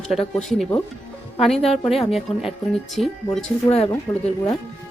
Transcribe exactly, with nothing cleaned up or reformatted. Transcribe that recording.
মশলাটা কষিয়ে নিব। পানি দেওয়ার পরে আমি এখন অ্যাড করে নিচ্ছি মরিচের গুঁড়া এবং হলুদের গুঁড়া।